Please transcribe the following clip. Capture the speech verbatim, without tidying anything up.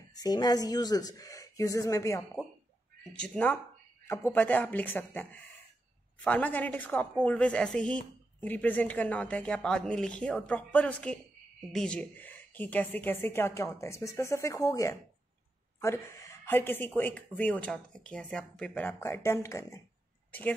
Same as uses, uses में भी आपको जितना आपको पता है आप लिख सकते हैं। फार्माकाइनेटिक्स को आपको ऑलवेज ऐसे ही रिप्रेजेंट करना होता है कि आप आदमी लिखिए और प्रॉपर उसके दीजिए कि कैसे कैसे क्या क्या होता है, इसमें स्पेसिफिक हो गया और हर किसी को एक वे हो जाता है कि ऐसे आपको पेपर आपका अटेम्प्ट करना है, ठीक है।